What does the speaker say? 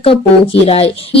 போகிறாய்.